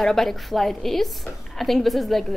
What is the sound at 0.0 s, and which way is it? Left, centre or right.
A woman's voice, centre.